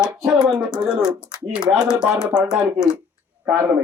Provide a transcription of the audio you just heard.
లక్షల మంది ప్రజలు ఈ వ్యాధుల బారిన పడడానికి కారణమే.